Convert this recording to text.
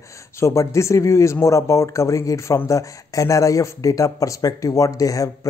So, but this review is more about covering it from the NRIF data perspective, what they have